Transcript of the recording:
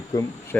ലൈക്കും.